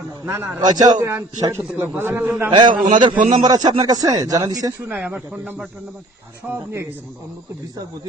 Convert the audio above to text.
আচ্ছা, 60-70 লাখ বলছে। হ্যাঁ, ওনাদের ফোন নাম্বার আছে আপনার কাছে জানা দিছে? কিছু নাই, আমার phone number tone number সব নিয়ে গেছে। বিচারপতি।